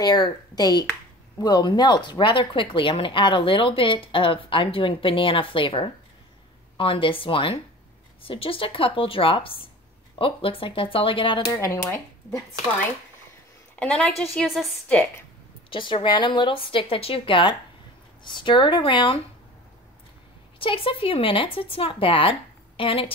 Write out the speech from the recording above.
They will melt rather quickly. I'm going to add a little bit of, I'm doing banana flavor on this one. So just a couple drops. Oh, looks like that's all I get out of there anyway. That's fine. And then I just use a stick, just a random little stick that you've got. Stir it around. It takes a few minutes. It's not bad. And it